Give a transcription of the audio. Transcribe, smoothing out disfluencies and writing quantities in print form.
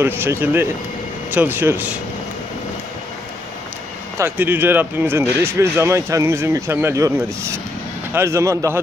Şekilde çalışıyoruz. Takdir Yüce Rabbimizindir. Hiçbir zaman kendimizi mükemmel görmedik. Her zaman daha